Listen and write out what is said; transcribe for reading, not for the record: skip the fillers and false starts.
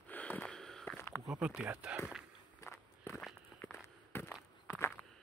Kukapa tietää.